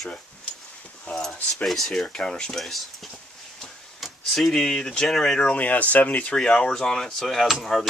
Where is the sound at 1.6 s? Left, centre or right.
Centre.